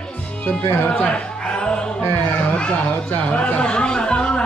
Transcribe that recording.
这边合照，哎，合照，合照，合照。